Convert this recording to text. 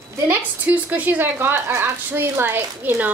The next two squishies I got are actually like, you know,